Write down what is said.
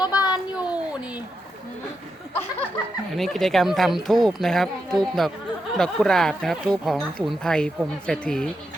บานอยู่นี่ อันนี้กิจกรรมทำธูปนะครับ ธูปดอกกุหลาบนะครับ ธูปของศูนย์ภัยพรหมเศรษฐี